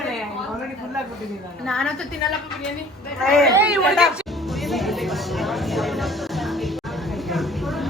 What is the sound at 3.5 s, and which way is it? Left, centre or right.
Music, centre.